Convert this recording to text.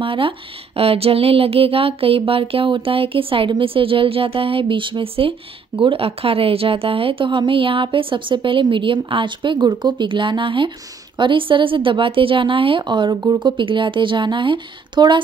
हमारा जलने लगेगा। कई बार क्या होता है कि साइड में से जल जाता है, बीच में से गुड़ अखा रह जाता है। तो हमें यहाँ पे सबसे पहले मीडियम आंच पे गुड़ को पिघलाना है और इस तरह से दबाते जाना है और गुड़ को पिघलाते जाना है। थोड़ा।